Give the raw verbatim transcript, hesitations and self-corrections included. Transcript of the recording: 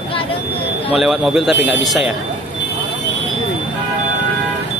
Mau lewat mobil tapi nggak bisa ya.